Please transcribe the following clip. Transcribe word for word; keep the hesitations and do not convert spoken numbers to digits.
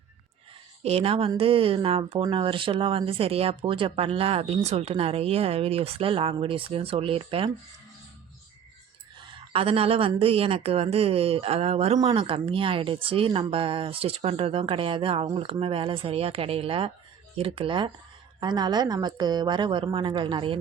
ஏன்னா வந்து நான் போன வருஷம்லாம் வந்து சரியாக பூஜை பண்ணல அப்படின்னு சொல்லிட்டு நிறைய வீடியோஸில், லாங் வீடியோஸ்லேயும் சொல்லியிருப்பேன். அதனால் வந்து எனக்கு வந்து அதாவது வருமானம் கம்மியாகிடுச்சு. நம்ம ஸ்டிச் பண்ணுறதும் கிடையாது, அவங்களுக்குமே வேலை சரியாக கிடையில இருக்கலை. அதனால் நமக்கு வர வருமானங்கள் நிறைய.